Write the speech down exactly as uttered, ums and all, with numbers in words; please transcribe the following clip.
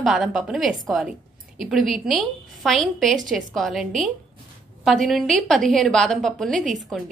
బాదం పప్పును వేసుకోవాలి. ఇప్పుడు వీటిని ఫైన్ పేస్ట్ చేసుకోవాలండి. పది నుండి పదిహేను బాదం పప్పుల్ని తీసుకోండి.